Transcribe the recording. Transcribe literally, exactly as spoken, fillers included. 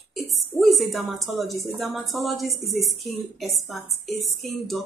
It's who is a dermatologist? A dermatologist is a skin expert, a skin doctor.